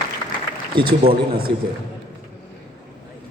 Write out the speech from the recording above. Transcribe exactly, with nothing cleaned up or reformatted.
কিছু বলেন আসিফ ভাই।